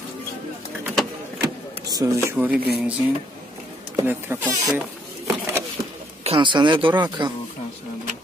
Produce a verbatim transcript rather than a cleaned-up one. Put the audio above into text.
Сӯзишворӣ бензин, электропакет. Кондиционер дора, ака?